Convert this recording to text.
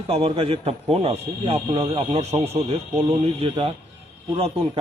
তো আমার কাছে একটা ফোন আসে যে আপনার সংসদের কলোনির যেটা পুরাতন।